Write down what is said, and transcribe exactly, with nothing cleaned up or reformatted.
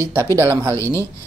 Tapi dalam hal ini.